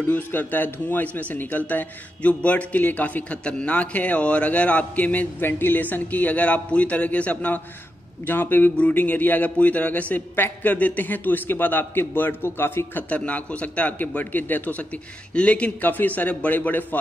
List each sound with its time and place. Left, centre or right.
0.1 s a man's voice: left
13.1 s a man's voice: left